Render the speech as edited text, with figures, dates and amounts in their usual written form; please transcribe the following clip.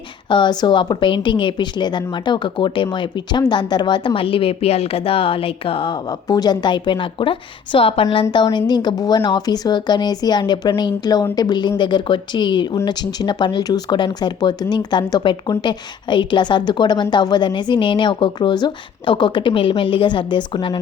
So అప్పుడు painting వేయించలేదన్నమాట, ఒక coat ఏమో వేయించాం. దాని తర్వాత మళ్ళీ వేపియాలి కదా, లైక్ పూజ అంతా అయిపోయినాక కూడా. సో ఆ పనులంతా ఉన్నింది. ఇంకా భువన్ ఆఫీస్ వర్క్ అనేసి, అండ్ ఎప్పుడైనా ఇంట్లో ఉంటే బిల్డింగ్ దగ్గరకు వచ్చి ఉన్న చిన్న చిన్న పనులు చూసుకోవడానికి సరిపోతుంది. ఇంక తనతో పెట్టుకుంటే ఇట్లా సర్దుకోవడం అంతా అవ్వదనేసి నేనే ఒక్కొక్క రోజు ఒక్కొక్కటి మెల్లిమెల్లిగా సర్దేసుకున్నాను.